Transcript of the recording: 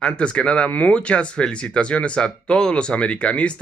Antes que nada, muchas felicitaciones a todos los americanistas.